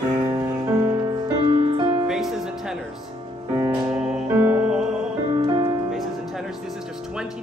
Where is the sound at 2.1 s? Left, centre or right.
Centre.